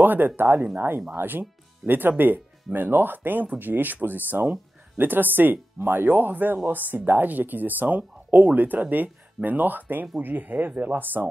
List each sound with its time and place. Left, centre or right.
0.0 s speech: right